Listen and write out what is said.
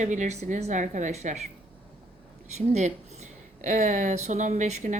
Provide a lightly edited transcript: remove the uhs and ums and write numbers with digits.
Bilirsiniz arkadaşlar. Şimdi son 15 güne.